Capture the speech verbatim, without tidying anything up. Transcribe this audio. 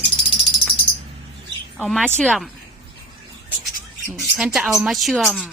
เอามาเชื่อม นี่ฉันจะเอามาเชื่อม